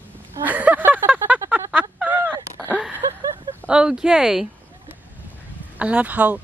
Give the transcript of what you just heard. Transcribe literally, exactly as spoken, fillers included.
Okay. I love how